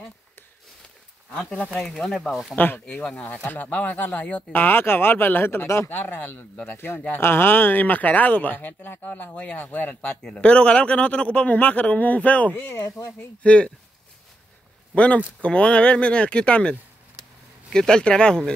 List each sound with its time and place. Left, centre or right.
1.3 s speech: centre
1.8 s speech: centre
2.5 s speech: left
2.8 s speech: centre
12.5 s speech: left
12.8 s speech: left
13.4 s speech: centre
15.0 s speech: centre